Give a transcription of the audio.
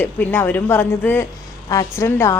പിന്നെ അവരും പറഞ്ഞത് ആക്സിഡന്റ്.